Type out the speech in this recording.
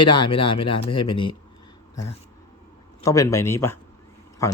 ไม่ได้ไม่ได้ไม่ได้ ไม่ใช่ใบนี้ นะ ต้องเป็นใบนี้ปะ ฝั่ง